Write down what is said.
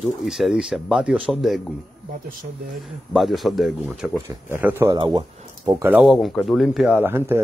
Y se dice Batio Sod de Egun. Batio Sod de Egun. Batio Sod de Egun, Checoche. El resto del agua. Porque el agua con que tú limpias a la gente.